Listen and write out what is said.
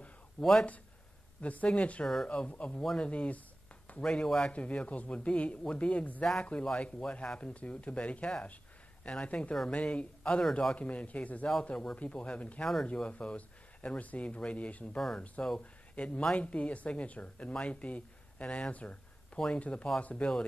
What the signature of one of these radioactive vehicles would be exactly like what happened to Betty Cash. And I think there are many other documented cases out there where people have encountered UFOs and received radiation burns. So it might be a signature. It might be an answer pointing to the possibility.